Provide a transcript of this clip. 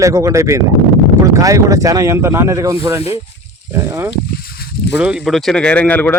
లేకోకుండా అయిపోయింది. ఇప్పుడు కాయ కూడా చాలా ఎంత నాణ్యతగా ఉంది చూడండి. ఇప్పుడు వచ్చిన గైరంగాలు కూడా.